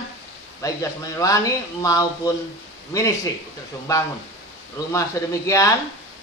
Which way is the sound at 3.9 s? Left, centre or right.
Centre.